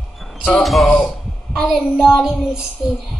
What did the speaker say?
Uh-oh. I did not even see that.